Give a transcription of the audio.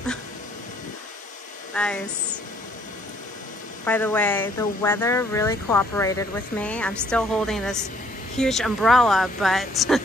Nice. By the way, the weather really cooperated with me. I'm still holding this huge umbrella, but